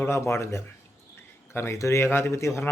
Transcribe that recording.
പാടില്ല. കാരണം ഇതൊരു ഏകാധിപത്യ ഭരണം.